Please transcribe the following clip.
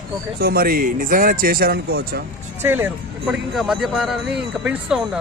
So మరి నిజంగానే చేశారనుకోవచ్చా? చేయలేరు. ఇప్పటికి ఇంకా మద్యపానాన్ని ఇంకా పెంచుతూ ఉన్నారు.